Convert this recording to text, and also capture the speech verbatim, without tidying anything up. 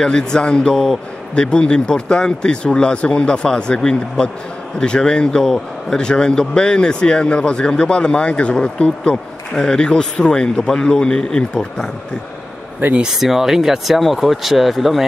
Realizzando dei punti importanti sulla seconda fase, quindi ricevendo, ricevendo bene sia nella fase cambio palla ma anche e soprattutto eh, ricostruendo palloni importanti. Benissimo, ringraziamo coach Filomeno.